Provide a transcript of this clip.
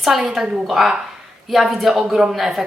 Wcale nie tak długo, a ja widzę ogromne efekty.